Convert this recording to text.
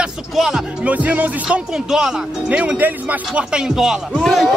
Cola, meus irmãos estão com dólar, nenhum deles mais porta em dólar.